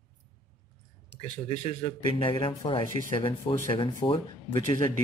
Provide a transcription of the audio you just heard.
Okay, so this is the pin diagram for IC7474, which is a D